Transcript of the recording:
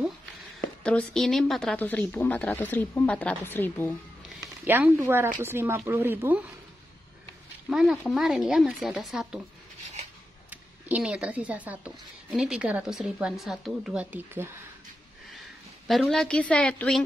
Terus ini 400.000, 400.000, 400.000. Yang 250.000 mana kemarin ya, masih ada satu. Ini tersisa satu. Ini 300 ribuan, 1, 2, 3. Baru lagi saya twing.